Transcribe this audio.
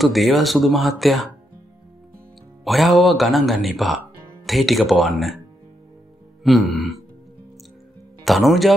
දේවල් සුදු මහත්තයා. ඔයා ඕවා ගණන් ගන්න එපා. තේ ටික පොවන්න. තනූජා.